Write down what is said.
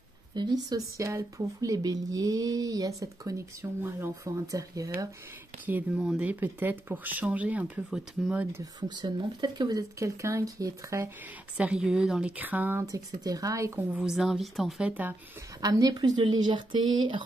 Vie sociale pour vous les béliers, il y a cette connexion à l'enfant intérieur qui est demandée peut-être pour changer un peu votre mode de fonctionnement. Peut-être que vous êtes quelqu'un qui est très sérieux dans les craintes, etc. Et qu'on vous invite en fait à amener plus de légèreté,